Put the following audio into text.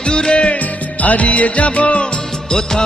দূরে হারিয়ে যাব কোথাও।